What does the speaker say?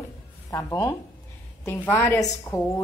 tá bom? Tem várias cores.